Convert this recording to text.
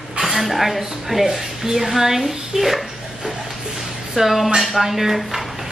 And I just put it behind here. So my binder.